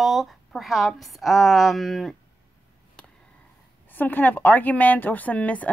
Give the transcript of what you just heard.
Perhaps some kind of argument or some